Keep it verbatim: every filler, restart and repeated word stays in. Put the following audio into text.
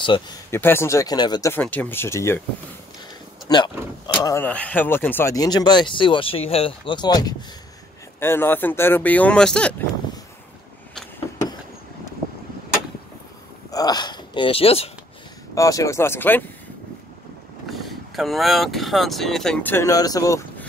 So your passenger can have a different temperature to you. Now, I'm gonna have a look inside the engine bay, see what she has, looks like, and I think that'll be almost it. Ah, here she is. Oh, she looks nice and clean. Coming round, can't see anything too noticeable.